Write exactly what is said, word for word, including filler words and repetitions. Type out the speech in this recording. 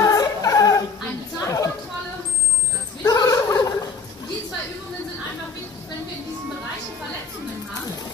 Eine Zahnkontrolle, ganz wichtig. Die zwei Übungen sind einfach wichtig, wenn wir in diesen Bereichen Verletzungen haben.